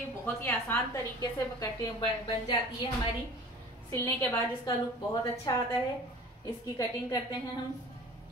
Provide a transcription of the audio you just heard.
बहुत ही आसान तरीके से कटिंग बन जाती है हमारी। सिलने के बाद इसका लुक बहुत अच्छा आता है। इसकी कटिंग करते हैं हम।